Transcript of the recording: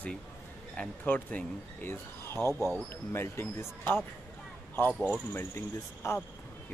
And third thing is, how about melting this up? How about melting this up?